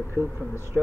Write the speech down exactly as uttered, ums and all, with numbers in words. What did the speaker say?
Recoup from the stroke.